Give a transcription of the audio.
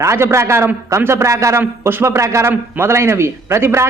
రాజప్రాకారం, కంస ప్రాకారం, పుష్ప ప్రాకారం మొదలైనవి. ప్రతి